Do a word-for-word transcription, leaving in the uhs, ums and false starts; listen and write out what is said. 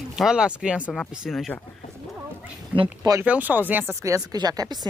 Olha lá as crianças na piscina já. Não pode ver um solzinho essas crianças que já quer piscina.